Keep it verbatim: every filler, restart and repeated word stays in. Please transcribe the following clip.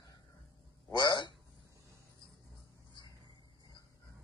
Well.